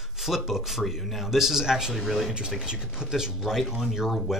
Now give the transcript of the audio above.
Flipbook for you. Now, this is actually really interesting because you could put this right on your